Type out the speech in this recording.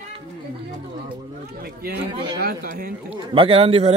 Me quieren encontrar esta gente. Va a quedar diferente.